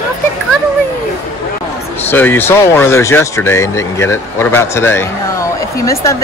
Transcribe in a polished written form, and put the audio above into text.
Soft and cuddly. So you saw one of those yesterday and didn't get it. What about today? I know. If you missed that